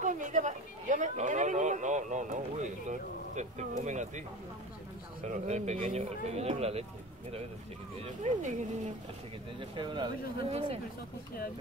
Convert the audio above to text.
No, no, no, no, no, no, uy, entonces te comen a ti. Pero el pequeño es la leche. Mira, mira, el chiquitillo. El chiquitillo es que es una leche.